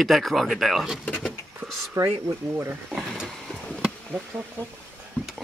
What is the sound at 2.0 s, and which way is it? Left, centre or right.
Speech, right.